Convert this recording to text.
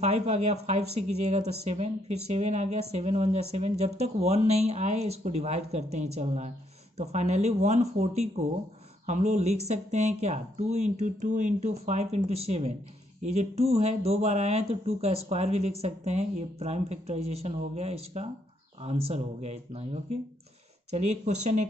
5 आ गया, 5 से कीजिएगा तो 7, फिर 7 आ गया, 7 1 जा 7, जब तक 1 नहीं आए इसको डिवाइड करते ही चलना है। तो फाइनली 140 को हम लोग लिख सकते हैं क्या, 2 into 2 into 5 into 7। ये जो 2 है दो बार आया है तो 2 का स्क्वायर भी लिख सकते हैं। ये प्राइम फैक्टराइजेशन हो गया, इसका आंसर हो गया इतना ही। ओके, चलिए क्वेश्चन एक।